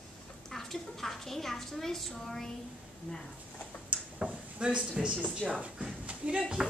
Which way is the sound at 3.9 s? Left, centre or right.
Right.